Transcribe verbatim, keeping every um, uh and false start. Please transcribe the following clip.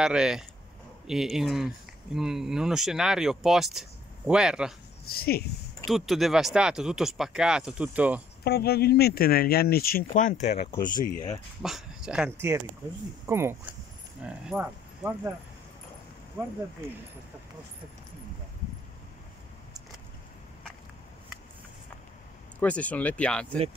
In, in uno scenario post guerra. Sì. Tutto devastato, tutto spaccato, tutto... Probabilmente negli anni cinquanta era così, eh. Ma, cioè... Cantieri così. Comunque. Eh. Guarda, guarda, guarda bene questa prospettiva. Queste sono le piante. Le